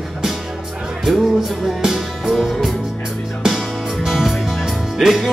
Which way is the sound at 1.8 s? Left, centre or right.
Centre.